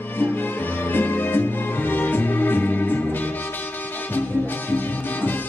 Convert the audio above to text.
(no speech)